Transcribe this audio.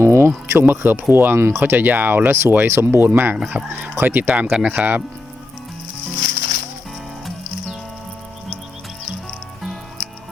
ช่วงมะเขือพวงเขาจะยาวและสวยสมบูรณ์มากนะครับ คอยติดตามกันนะครับ